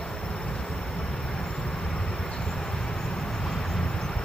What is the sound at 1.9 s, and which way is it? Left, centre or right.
Vehicle, centre.